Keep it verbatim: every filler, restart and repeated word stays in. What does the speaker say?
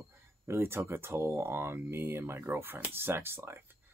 Really took a toll on me and my girlfriend's sex life.